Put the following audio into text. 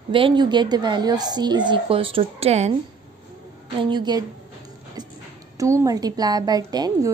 When you get the value of c is equals to 10, when you get 2 multiplied by 10, you